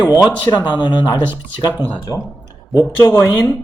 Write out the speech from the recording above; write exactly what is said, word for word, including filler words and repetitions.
Watch란 단어는 알다시피 지각동사죠. 목적어인.